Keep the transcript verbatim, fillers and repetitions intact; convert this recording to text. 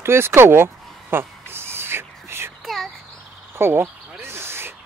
Tu jest koło. O. Tak. Koło.